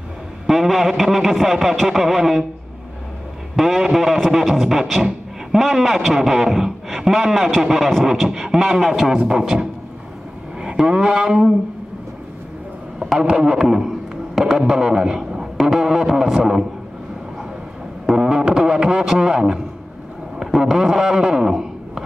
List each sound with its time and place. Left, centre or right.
0.5 s a man's voice: centre
3.5 s a man's voice: centre
7.0 s music: centre
7.6 s a man's voice: centre
8.0 s music: centre
8.5 s a man's voice: centre
9.3 s music: centre
10.9 s music: centre
13.2 s a man's voice: centre
14.6 s music: centre
18.1 s music: centre
20.7 s speech: centre